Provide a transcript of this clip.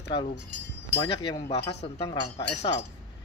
Terlalu banyak yang membahas tentang rangka ESAF.